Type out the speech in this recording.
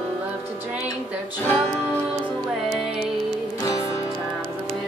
Love to drink their troubles away. Sometimes I feel.